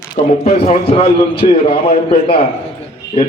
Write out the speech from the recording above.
ఒక 30 సంవత్సరాల నుంచి రామాయంపేట.